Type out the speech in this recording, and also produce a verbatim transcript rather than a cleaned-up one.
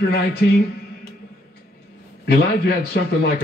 nineteen, Elijah had something like